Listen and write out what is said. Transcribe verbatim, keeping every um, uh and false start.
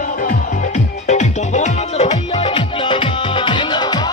कमान भैया जिंदाबाद।